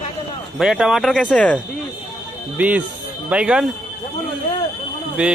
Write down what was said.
भैया टमाटर कैसे है? 20। बैगन 20।